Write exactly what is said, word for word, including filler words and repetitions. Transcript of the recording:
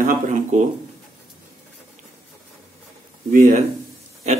यहाँ पर हमको where.